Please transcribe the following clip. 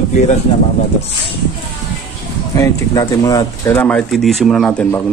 Clearance niya, mga brothers. Ngayon, check natin muna. Kailangan ma-TDC muna natin bago.